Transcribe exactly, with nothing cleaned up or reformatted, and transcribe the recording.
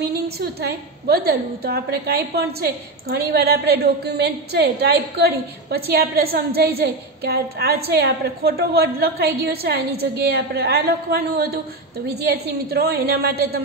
Meaning શું થાય? બદલવું. તો આપણે કાંઈ પણ છે, ઘણીવાર આપણે ડોક્યુમેન્ટ છે ટાઈપ કરી પછી આપણે સમજાઈ જાય કે આ આ છે આપણે ખોટો વર્ડ લખાઈ ગયો છે, આની જગ્યાએ આપણે આ લખવાનું હતું. તો વિદ્યાર્થી મિત્રો, એના માટે તમે.